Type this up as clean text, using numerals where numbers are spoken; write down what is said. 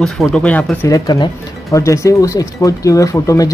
उस फोटो को यहाँ पर सिलेक्ट करना है और जैसे उस एक्सपोर्ट किए हुए फोटो में।